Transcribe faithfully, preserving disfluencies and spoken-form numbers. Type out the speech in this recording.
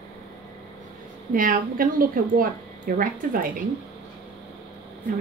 Now, we're going to look at what you're activating. Now,